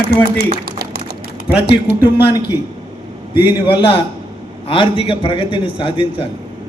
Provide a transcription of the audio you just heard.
అటువంటి ప్రతి కుటుంబానికి దీనివల్ల ఆర్థిక ప్రగతిని సాధించాలి.